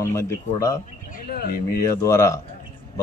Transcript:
మంది కూడా ఈ మీడియా ద్వారా.